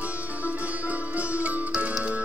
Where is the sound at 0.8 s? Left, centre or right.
Right.